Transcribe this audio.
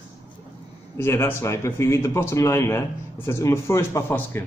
Yeah, that's right. But if we read the bottom line there, it says Umefurish b'poskim.